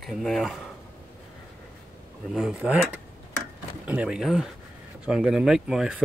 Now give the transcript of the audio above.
Can now remove that. And there we go. So I'm going to make my